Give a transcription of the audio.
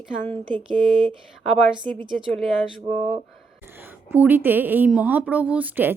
এখান থেকে আবার সি বিচে চলে আসবো। পুরীতে এই মহাপ্রভু।